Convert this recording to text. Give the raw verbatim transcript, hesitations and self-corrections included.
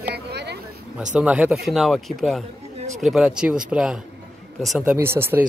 Mas estamos na reta final aqui para os preparativos para a Santa Missa às três.